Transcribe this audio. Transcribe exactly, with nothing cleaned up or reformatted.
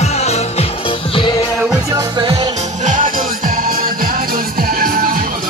Yeah, with your friend. Dragostea, dragostea.